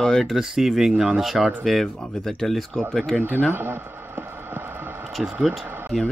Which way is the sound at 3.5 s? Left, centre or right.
Right.